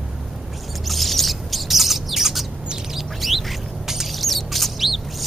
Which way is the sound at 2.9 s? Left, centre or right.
Centre.